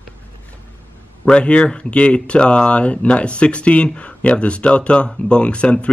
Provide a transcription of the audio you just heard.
Right here, gate 16, we have this Delta Boeing 737.